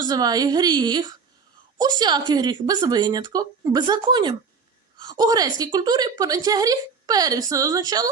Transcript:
Називає гріх, усякий гріх без винятку, беззаконням. У грецькій культурі поняття гріх первісно означало.